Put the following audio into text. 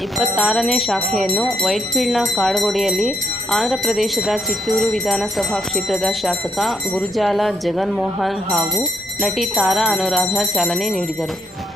26ನೇ ಶಾಖೆಯನ್ನು ವೈಟ್ಫೀಲ್ಡ್ನ ಕಾಡುಗೋಡಿಯಲ್ಲಿ ಆಂಧ್ರಪ್ರದೇಶದ ಚಿತ್ತೂರು ವಿಧಾನಸಭಾ ಕ್ಷೇತ್ರದ ಶಾಸಕ ಗುರಜಾಲ ಜಗನ್ಮೋಹನ್ ಹಾಗೂ ನಟಿ ತಾರಾ ಅನುರಾಧ ಚಾಲನೆ ನೀಡಿದರು.